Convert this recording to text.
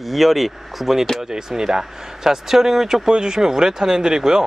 2열이 구분이 되어져 있습니다. 자, 스티어링 휠 쪽 보여주시면 우레탄 핸들이고요.